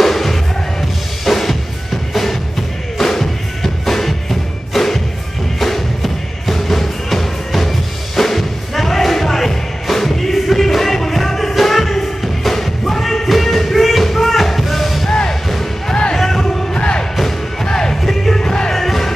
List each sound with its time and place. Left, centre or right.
0.0 s music: centre
3.0 s music: centre
16.7 s music: left
17.6 s music: centre
18.0 s music: centre
18.4 s music: left
18.7 s music: centre